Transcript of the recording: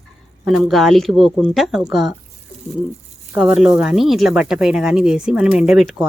మనం గాలికి పోకుండా ఒక కవర్లో కానీ ఇట్లా బట్ట పైన కానీ వేసి మనం ఎండబెట్టుకోవాలి.